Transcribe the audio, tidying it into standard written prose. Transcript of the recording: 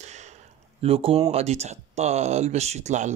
Le courant غادي يتعطل باش يطلع.